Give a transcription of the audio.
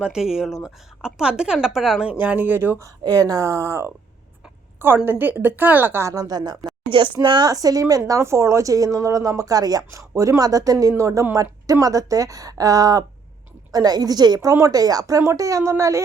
ചെയ്യുള്ളൂ. അപ്പോൾ അത് കണ്ടപ്പോഴാണ് ഞാൻ ഈ ഒരു കോണ്ടന്റ് എടുക്കാനുള്ള കാരണം തന്നെ. ജസ്ന സലീം എന്താണ് ഫോളോ ചെയ്യുന്നതെന്നുള്ളത് നമുക്കറിയാം. ഒരു മതത്തിൽ നിന്നുകൊണ്ട് മറ്റ് മതത്തെ പിന്നെ ഇത് ചെയ്യുക, പ്രൊമോട്ട് ചെയ്യുക എന്ന് പറഞ്ഞാൽ.